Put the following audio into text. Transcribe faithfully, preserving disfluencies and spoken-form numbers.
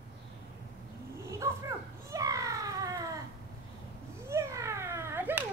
You go through. Yeah! Yeah! That